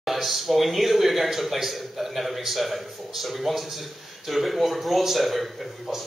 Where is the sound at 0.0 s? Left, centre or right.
Centre.